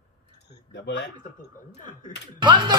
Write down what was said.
Double eh. Mr. Pu.